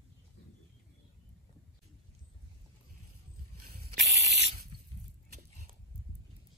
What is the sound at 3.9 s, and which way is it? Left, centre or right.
Spray, right.